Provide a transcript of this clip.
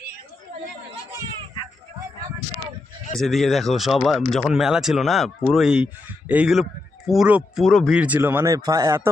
সেদিকে দেখো সব, যখন মেলা ছিল না, পুরো এইগুলো পুরো পুরো ভিড় ছিল, মানে এত।